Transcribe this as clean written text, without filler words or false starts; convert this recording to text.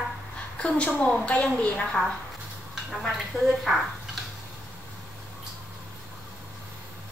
ครึ่งชั่วโมงก็ยังดีนะคะ น้ำมันพืชค่ะ